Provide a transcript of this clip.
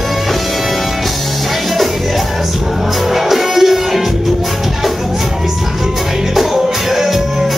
Keine Linie.